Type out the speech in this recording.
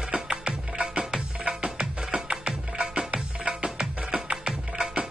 (no speech)